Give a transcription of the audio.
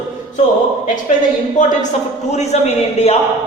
So explain the importance of tourism in India.